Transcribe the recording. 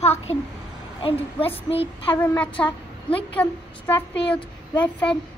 Park and Westmead, Parramatta, Lidcombe, Strathfield, Redfern,